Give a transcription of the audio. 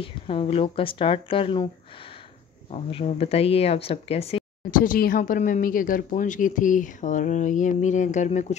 Vlog का start कर लूँ। और बताइए आप सब कैसे। अच्छा जी, यहाँ पर मैं अम्मी के घर पहुँच गई थी और ये अम्मी ने घर में कुछ।